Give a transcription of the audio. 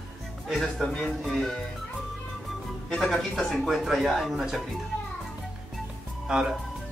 Eso es también, esta cajita se encuentra ya en una chacrita. Ahora,